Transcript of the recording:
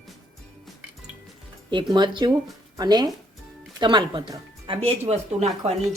એક મરચું અને તમાલપત્ર, આ બે જ વસ્તુ નાખવાની.